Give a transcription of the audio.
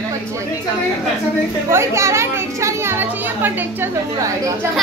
कोई कह रहा है डेक्चा नहीं आना चाहिए, पर डेक्चा जरूर आएगा।